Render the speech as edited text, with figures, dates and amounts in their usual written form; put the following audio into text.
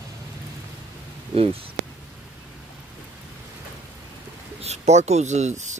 Oof. Sparkles is